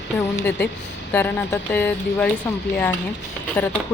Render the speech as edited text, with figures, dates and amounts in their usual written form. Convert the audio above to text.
ठेवून देते, कारण आता ते दिवाळी संपली आहे, तर आता.